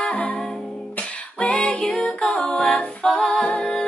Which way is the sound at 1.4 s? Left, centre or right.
Left.